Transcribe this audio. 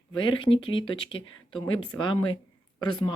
верхні квіточки, то ми б з вами розмахували.